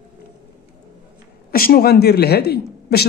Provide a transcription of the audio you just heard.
اشنو غندير لهادي باش؟